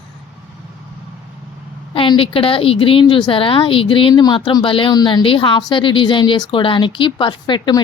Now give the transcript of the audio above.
And ఇక్కడ ఈ green చూసారా, ఈ గ్రీన్ మాత్రం భలే ఉందండి. హాఫ్ శారీ డిజైన్ చేసుకోవడానికి పర్ఫెక్ట్.